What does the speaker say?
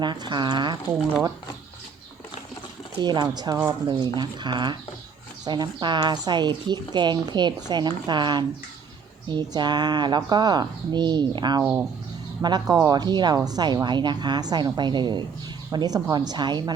นะคะปรุงรส ที่เราชอบเลยนะคะ ใส่น้ำปลาใส่พริกแกงเผ็ดใส่น้ำตาล นี่จ้าแล้วก็นี่เอา มะละกอที่เราใส่ไว้นะคะ ใส่ลงไปเลย วันนี้สมพรใช้มะ